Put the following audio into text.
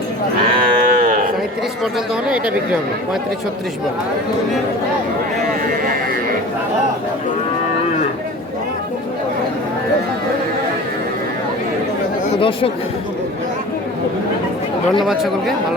37 পর্যন্ত হলে এটা বিক্রি হবে, 35-36 বলে। তো দর্শক, ধন্যবাদ সকলকে, ভালো।